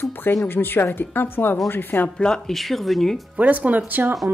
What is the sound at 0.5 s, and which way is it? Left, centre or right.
A woman's voice, left.